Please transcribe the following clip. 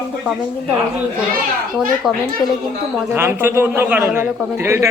কিন্তু কমেন্ট কিন্তু অবশ্যই করো। তোমাদের কমেন্ট পেলে কিন্তু মজাদার কমেন্ট, ঘামছো তো অন্য কারণে। মানে ভালো ভালো কমেন্ট পেলে। তেলটা।